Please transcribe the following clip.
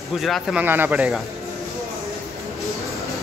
गुजरात से मंगाना पड़ेगा।